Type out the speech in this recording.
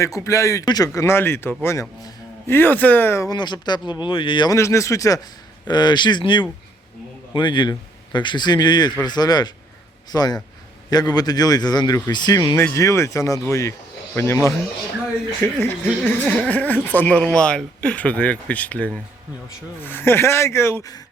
Купляють кучок на літо, поняв? І оце воно, щоб тепло було, яє. Вони ж несуться 6 днів у неділю. Так що 7 яєць, представляєш? Саня, як ви будете ділитися з Андрюхою? 7 не ділиться на двоїх. Понімаєш? Це нормально. Що ти, як впечатлення? Ні, вообще.